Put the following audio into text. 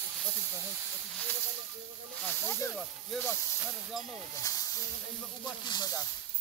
یه باش، یه باش. من رضا ما بودم. این او باش چیز.